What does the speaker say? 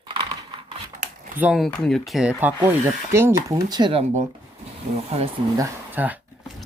구성품 이렇게 받고 이제 게임기 본체를 한번 보도록 하겠습니다. 자.